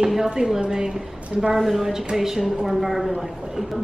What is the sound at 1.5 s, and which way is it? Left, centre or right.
A woman's voice, centre.